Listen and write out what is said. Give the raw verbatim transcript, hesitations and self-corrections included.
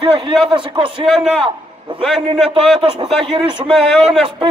δύο χιλιάδες είκοσι ένα δεν είναι το έτος που θα γυρίσουμε αιώνες πίσω.